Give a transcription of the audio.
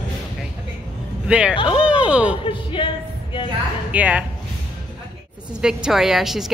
Okay. There. Oh! Yes, yes, yes. Yeah. This is Victoria. She's